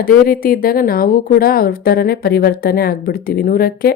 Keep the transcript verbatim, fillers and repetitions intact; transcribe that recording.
ಅದೇ ರೀತಿ ಇದ್ದಾಗ ನಾವು ಕೂಡ ಅವ್ರ ಥರನೇ ಪರಿವರ್ತನೆ ಆಗ್ಬಿಡ್ತೀವಿ ನೂರಕ್ಕೆ.